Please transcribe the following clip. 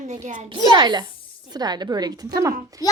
De geldim. Sırayla. Sırayla böyle gidin. Tamam.